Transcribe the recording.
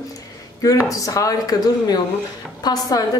Görüntüsü harika durmuyor mu? Pastanede.